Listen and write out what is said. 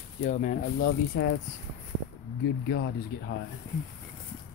Yo, man, I love these hats. Good God, does it get hot.